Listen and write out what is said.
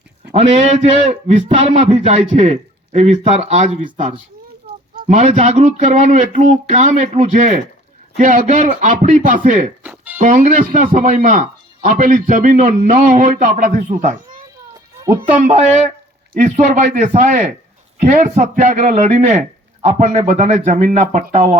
અને એ જે વિસ્તારમાંથી જાય છે એ વિસ્તાર આ જ વિસ્તાર છે. મારે જાગૃત કરવાનું એટલું કામ એટલું છે કે અગર આપણી પાસે કોંગ્રેસના સમયમાં આપેલી જમીનો ન હોય તો આપણાથી શું થાય? ઉત્તમભાઈએ, ઈશ્વરભાઈ દેસાઈએ ખેડ સત્યાગ્રહ લડીને આપણને બધાને જમીનના પટ્ટાઓ.